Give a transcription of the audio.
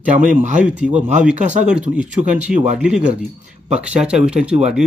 त्यामुळे महायुती व महाविकास आघाडीतून इच्छुकांची वाढलेली गर्दी, पक्षाच्या वरिष्ठांची वाढलेली.